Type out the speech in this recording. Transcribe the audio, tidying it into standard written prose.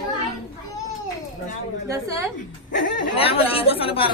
That's it? Now I'm gonna eat what's on the bottom.